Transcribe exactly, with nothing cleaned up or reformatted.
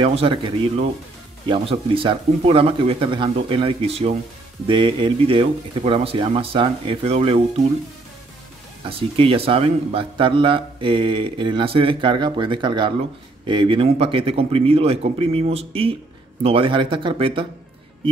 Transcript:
Vamos a requerirlo y vamos a utilizar un programa que voy a estar dejando en la descripción del video. Este programa se llama S A M F W Tool. Así que ya saben, va a estar la, eh, el enlace de descarga, pueden descargarlo. Eh, viene en un paquete comprimido, lo descomprimimos y nos va a dejar esta carpeta.